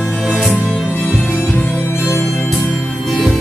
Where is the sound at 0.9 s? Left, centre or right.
Left.